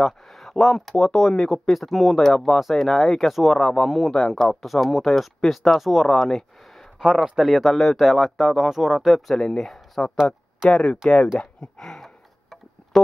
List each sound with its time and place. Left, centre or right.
0.0 s speech: centre
7.2 s speech: centre
10.7 s speech: centre
11.6 s a sound: centre